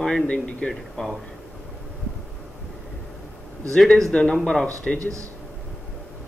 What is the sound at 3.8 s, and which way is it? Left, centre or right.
Speech, centre.